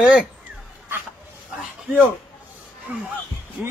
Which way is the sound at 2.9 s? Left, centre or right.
Right.